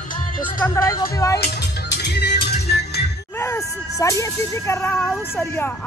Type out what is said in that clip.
पुष्पेंद्र भाई, गोपी भाई, मैं सरिया सीधी कर रहा हूँ, सरिया।